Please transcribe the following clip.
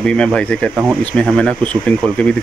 अभी मैं भाई से कहता हूँ इसमें हमें ना कुछ सूटिंग खोल के भी।